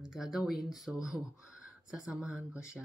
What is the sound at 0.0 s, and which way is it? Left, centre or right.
Speech, centre.